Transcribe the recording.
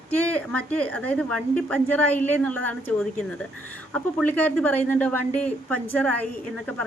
മറ്റേ അതായത് വണ്ടി പഞ്ചറായില്ലേ എന്നുള്ളതാണ് ചോദിക്കുന്നത്. അപ്പോൾ പുള്ളിക്കാരത്തി പറയുന്നുണ്ട് വണ്ടി പഞ്ചറായി എന്നൊക്കെ.